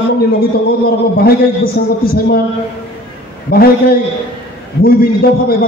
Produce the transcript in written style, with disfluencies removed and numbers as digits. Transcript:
Nongni logi tongo, norokno bahai khe bwskango tisaiman, bahai khe bui bini dopha bai.